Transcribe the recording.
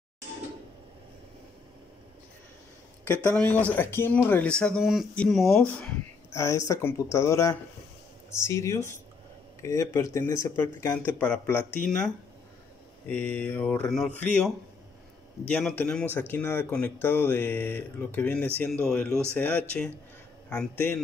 ¿Qué tal, amigos? Aquí hemos realizado un INMO off a esta computadora Sirius, que pertenece prácticamente para Platina o Renault Clio. Ya no tenemos aquí nada conectado de lo que viene siendo el USH, antena.